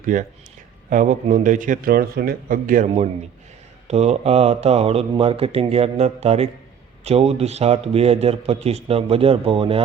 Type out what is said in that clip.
રૂપિયા. આવક નોંધાઈ છે 311 મણની. તો આ હતા હળવદ માર્કેટિંગ યાર્ડના તારીખ 14/7/2025ના બજાર ભાવ અને.